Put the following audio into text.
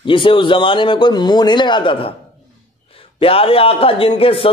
जिसे उस जमाने में कोई मुंह नहीं लगाता था। प्यारे आका जिनके।